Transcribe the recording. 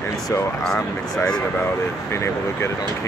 And so I'm excited about it, being able to get it on